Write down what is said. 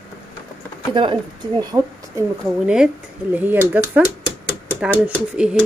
كده بقى نبتدي نحط المكونات اللي هي الجافه. تعالوا نشوف إيه هي.